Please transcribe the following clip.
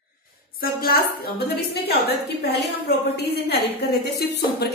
सब क्लास मतलब इसमें क्या होता है कि पहले हम प्रॉपर्टीज इनहेरिट कर रहे थे सिर्फ सुपर।